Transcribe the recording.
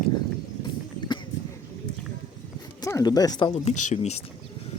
Та, людей стало більше в місті.